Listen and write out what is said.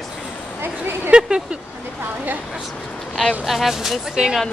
Nice to meet you. I'm Natalia. I have this thing on.